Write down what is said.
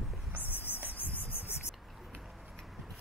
(no speech)